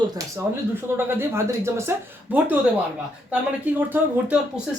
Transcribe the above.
থাকছে। অনলি 200 টাকা দিয়ে ভাইদের এক্সাম আছে ভর্তি হতে পারবা। তার মানে কি করতে হবে, ভর্তি হওয়ার প্রসেস।